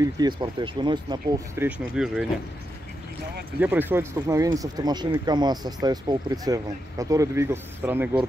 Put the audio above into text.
Kia Sportage выносит на полосу встречного движения, где происходит столкновение с автомашиной КАМАЗ в составе с полуприцепом, который двигался со стороны города.